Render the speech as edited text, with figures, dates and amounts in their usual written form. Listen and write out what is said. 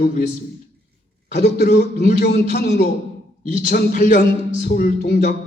거부했습니다. 가족들의 눈물겨운 탄원으로 2008년 서울 동작.